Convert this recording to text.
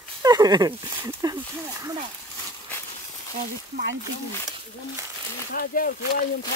តែវាខ្មៅតិច។ ខ្ញុំថាចេះជួយខ្ញុំថា។